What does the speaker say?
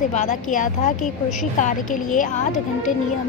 से वादा किया था कि कृषि कार्य के लिए 8 घंटे नियमित।